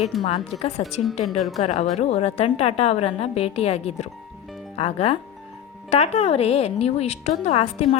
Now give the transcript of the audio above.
ಮಾಂತ್ರಿಕ ಸಚಿನ್ ತೆಂಡೂಲ್ಕರ್ ಅವರು ರತನ್ ಟಾಟಾ ಅವರನ್ನು ಭೇಟಿಯಾಗಿದ್ದರು. ಆಗ ಟಾಟಾ ಅವರೇ, ನೀವು ಇಷ್ಟೊಂದು ಆಸ್ತಿ.